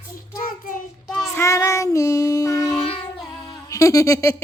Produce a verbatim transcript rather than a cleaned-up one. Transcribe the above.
지켜줄게. 사랑해. 사랑해.